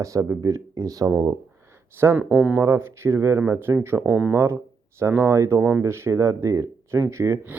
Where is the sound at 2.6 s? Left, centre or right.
Right.